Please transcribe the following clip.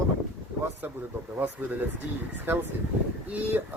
І у вас все буде добре. Вас видалять з Дії, з Helsi. І